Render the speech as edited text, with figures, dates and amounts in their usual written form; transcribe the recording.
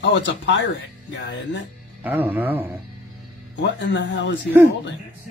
Oh, it's a pirate guy, isn't it? I don't know. What in the hell is he holding?